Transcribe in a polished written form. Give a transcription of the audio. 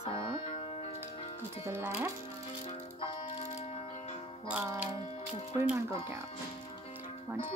So go to the left while the green one go down. 1, 2.